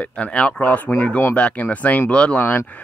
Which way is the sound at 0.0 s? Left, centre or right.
Centre.